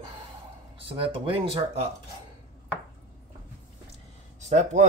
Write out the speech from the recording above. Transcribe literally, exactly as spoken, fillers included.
So that the wings are up. Step one.